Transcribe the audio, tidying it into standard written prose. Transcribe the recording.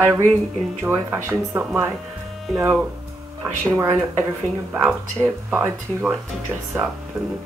I really enjoy fashion. It's not my, you know, passion where I know everything about it, but I do like to dress up and